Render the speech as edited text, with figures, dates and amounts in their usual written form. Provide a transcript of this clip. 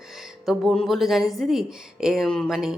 তো বোন বললো, জানিস দিদি, মানে।